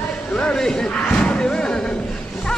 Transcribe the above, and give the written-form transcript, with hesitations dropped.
Ready?